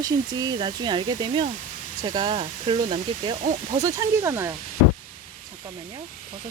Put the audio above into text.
버섯인지 나중에 알게 되면 제가 글로 남길게요. 버섯 향기가 나요. 잠깐만요. 버섯.